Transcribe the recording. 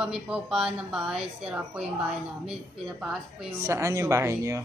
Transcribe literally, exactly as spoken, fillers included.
Kami po pa ng bahay, sira po yung bahay namin. Pinapasok po yung Saan yung bahay niyo?